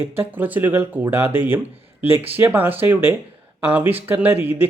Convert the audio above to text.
ഏറ്റക്കുറച്ചിലുകൾ കൂടാതെയും ലക്ഷ്യഭാഷയുടെ ആവിഷ്കരണ രീതി.